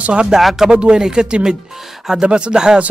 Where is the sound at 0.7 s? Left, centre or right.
Right.